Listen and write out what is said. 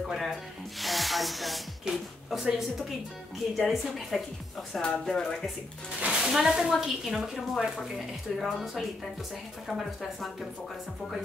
Decorar ahorita. Que, o sea, yo siento que ya diciembre está aquí. O sea, de verdad que sí. No la tengo aquí y no me quiero mover porque estoy grabando solita. Entonces esta cámara ustedes saben que enfoca, desenfoca.